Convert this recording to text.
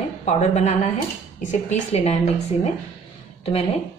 Powder बनाना है, इसे piece लेना है मिक्सी में। तो मैंने